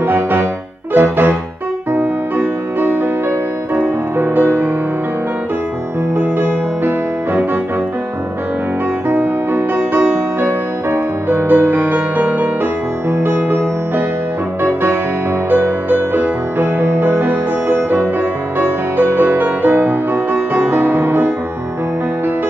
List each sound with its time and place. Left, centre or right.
0.0 s music: right
6.1 s music: right
9.1 s music: right
15.5 s music: right